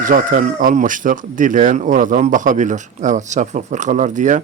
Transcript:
Zaten almıştık. Dileyen oradan bakabilir. Evet, sapık fırkalar diye.